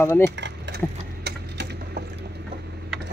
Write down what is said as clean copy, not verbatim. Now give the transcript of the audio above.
Da ni.